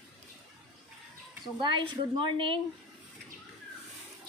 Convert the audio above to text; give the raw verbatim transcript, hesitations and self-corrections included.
So guys, good morning.